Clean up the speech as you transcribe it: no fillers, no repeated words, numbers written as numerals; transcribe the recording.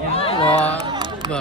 Lo.